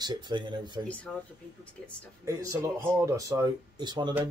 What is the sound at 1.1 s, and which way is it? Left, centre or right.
Speech, centre.